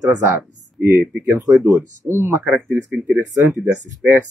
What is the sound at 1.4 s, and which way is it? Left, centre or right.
Speech, right.